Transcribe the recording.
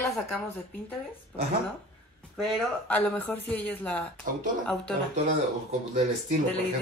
La sacamos de Pinterest, ¿por qué no? Pero a lo mejor sí ella es la autora. Autora del estilo, por ejemplo.